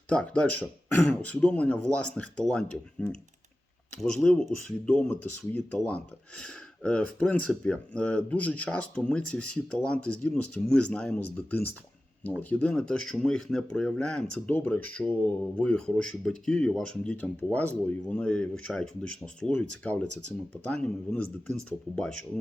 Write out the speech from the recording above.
Так, далі. Усвідомлення власних талантів. Важливо усвідомити свої таланти. В принципі, дуже часто ми ці всі таланти, здібності ми знаємо з дитинства. Ну, от, єдине те, що ми їх не проявляємо, це добре, якщо ви хороші батьки і вашим дітям повезло, і вони вивчають ведичну астрологію, цікавляться цими питаннями, і вони з дитинства побачили.